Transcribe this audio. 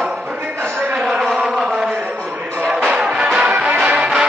Porque está a chegar a hora, maneira por rigor.